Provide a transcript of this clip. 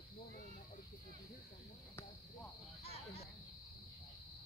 Normally my etiquette would be here somewhere, but I